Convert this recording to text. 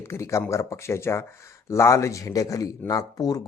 शेतकरी कामगार पक्षाच्या लाल झेंड्याखाली नागपूर.